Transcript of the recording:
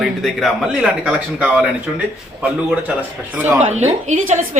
ఇంటి దగ్గర మళ్ళీ ఇలాంటి కలెక్షన్ కావాలని చూడండి. పళ్ళు కూడా చాలా స్పెషల్ గా ఉంటుంది. పళ్ళు ఇది చాలా.